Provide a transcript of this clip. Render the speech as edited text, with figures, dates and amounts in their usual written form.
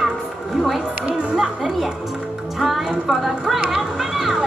You ain't seen nothing yet. Time for the grand finale!